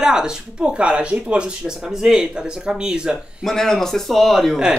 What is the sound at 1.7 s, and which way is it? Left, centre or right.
Speech, centre.